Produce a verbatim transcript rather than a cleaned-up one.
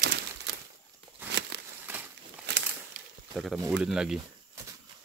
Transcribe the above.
Kita ketemu ulin lagi.